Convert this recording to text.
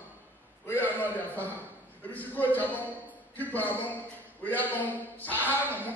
Wei a na ɔde afa ha. Ebi si coach abɔn, keeper abɔn, wei abɔn, saa na ɔmo.